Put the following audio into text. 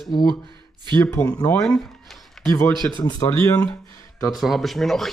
4.9. Die wollte ich jetzt installieren. Dazu habe ich mir noch